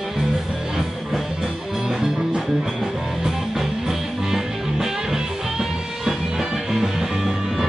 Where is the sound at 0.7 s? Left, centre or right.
Centre.